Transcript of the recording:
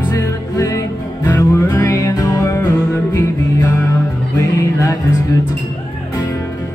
In the clay, not a worry in the world, the PBR on the way, life is good to me.